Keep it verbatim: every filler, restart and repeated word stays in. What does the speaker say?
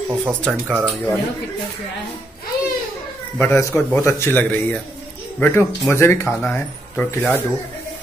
और first time खा रहा हूँ ये वाली बटर स्कॉच, बहुत अच्छी लग रही है। बेटू मुझे भी खाना है तो खिला दो।